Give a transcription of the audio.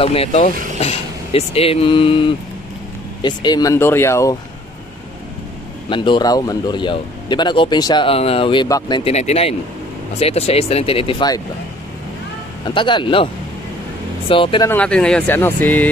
Tawag na ito, SM Mandurriao. Mandurriao. Di ba nag-open siya ang way back 1999? Kasi ito siya is 1985. Ang tagal, no? So, tinanong natin ngayon si ano, si